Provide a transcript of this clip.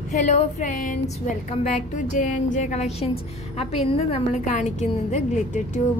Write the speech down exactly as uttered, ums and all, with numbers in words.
Hello friends, welcome back to J N J Collections. അപ്പോൾ ഇന്ന് നമ്മൾ കാണിക്കുന്നത് ഗ്ലിറ്റർ ട്യൂബ്.